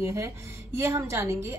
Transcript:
है, ये हम जानेंगे।